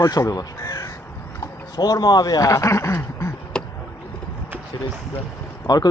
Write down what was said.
Çalıyorlar. Sorma abi ya. Şerefsizler. Arka.